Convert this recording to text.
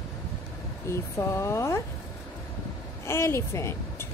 E for elephant.